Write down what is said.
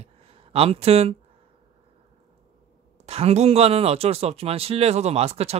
암튼 당분간은 어쩔 수 없지만 실내에서도 마스크.